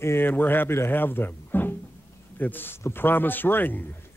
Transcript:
And we're happy to have them. It's The Promise Ring.